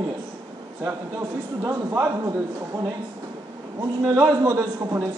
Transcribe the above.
Conheço, certo? Então eu fui estudando vários modelos de componentes. Um dos melhores modelos de componentes